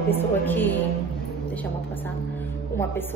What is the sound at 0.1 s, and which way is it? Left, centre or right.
A woman's voice, centre.